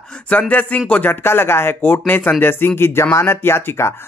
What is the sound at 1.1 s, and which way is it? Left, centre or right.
Speech, left.